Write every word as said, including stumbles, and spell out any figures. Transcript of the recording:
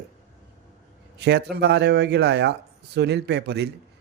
ക്ഷേത്രം ഭാരവാഹികളായ സുനിൽ പേപ്പതിൽ.